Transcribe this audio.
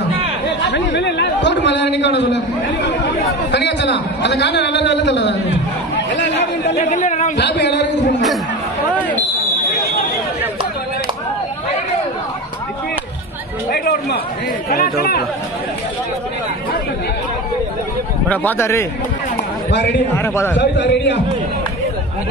கோட்டு மேல நிக்க வேணாம் சொல்லு. தனியாச்சலாம் அந்த காண நல்லா நல்லா தள்ளதான். லேப் எல்லாருக்கும் இது பண்ணுங்க. பார்த்தாரு. ரெடியா? ரெடியா?